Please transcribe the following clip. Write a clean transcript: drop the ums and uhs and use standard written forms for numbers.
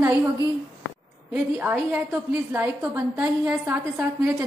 आई होगी। यदि आई है तो प्लीज लाइक तो बनता ही है, साथ ही साथ मेरे चैनल।